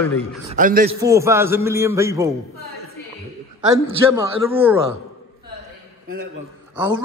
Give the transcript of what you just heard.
And there's 4,000 million people. 30. And Gemma and Aurora. 30. And that one. Oh,